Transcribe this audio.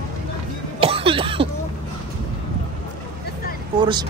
Puros.